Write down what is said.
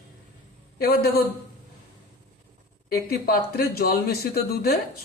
এবার দেখো, একটি পাত্রে জল মিশ্রিত দুধে